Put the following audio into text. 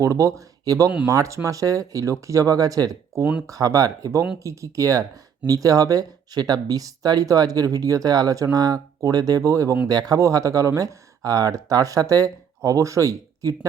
করব এবং মার্চ মাসে এই লক্ষ্মী জবা গাছের কোন খাবার এবং কী কী কেয়ার নিতে হবে সেটা বিস্তারিত আজকের ভিডিওতে আলোচনা করে দেব এবং দেখাবো হাতে কলমে। আর তার সাথে অবশ্যই কীটনাশক।